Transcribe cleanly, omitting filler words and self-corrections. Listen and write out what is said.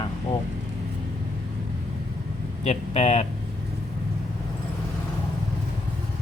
6 7 8